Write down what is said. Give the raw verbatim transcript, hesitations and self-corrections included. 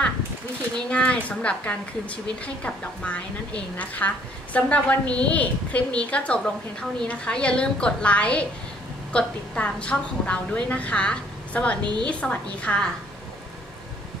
วิธีง่ายๆสำหรับการคืนชีวิตให้กับดอกไม้นั่นเองนะคะสำหรับวันนี้คลิปนี้ก็จบลงเพียงเท่านี้นะคะอย่าลืมกดไลค์ กดติดตามช่องของเราด้วยนะคะสำหรับวันนี้สวัสดีค่ะ